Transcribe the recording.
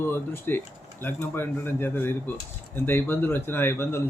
దృష్టి లగ్నంపై ఉండడం చేత వీరికి ఎంత ఇబ్బందులు వచ్చినా ఇబ్బందులు.